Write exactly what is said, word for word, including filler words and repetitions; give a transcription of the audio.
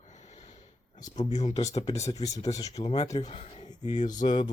З пробігом триста п'ятдесят вісім тисяч кілометрів і з.